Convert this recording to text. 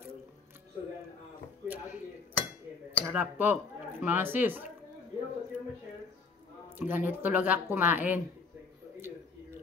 Sarap po, mga sis. Ganito talaga kumain.